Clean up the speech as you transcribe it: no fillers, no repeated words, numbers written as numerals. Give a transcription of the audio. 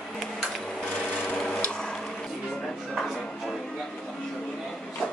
(no speech)